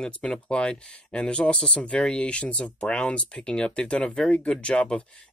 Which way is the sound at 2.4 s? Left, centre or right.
Left.